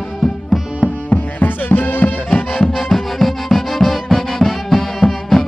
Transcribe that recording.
(no speech)